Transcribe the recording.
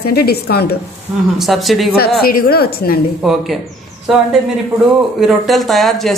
Discount, subsidy కూడా వచ్చిందండి. Okay, so అంటే మీరు ఇప్పుడు ఈ రొట్టెలు తయారు